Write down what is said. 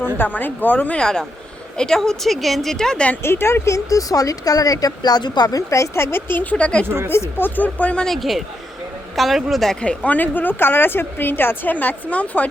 মানে গরমের আরাম। এটা হচ্ছে গেঞ্জিটা। দেন এটার কিন্তু সলিড কালার একটা প্লাজো পাবেন। প্রাইস থাকবে 300 টাকায় টু পিস। প্রচুর পরিমাণে ঘের। কালারগুলো দেখাই, অনেকগুলো কালার আছে, প্রিন্ট আছে। ম্যাক্সিমাম।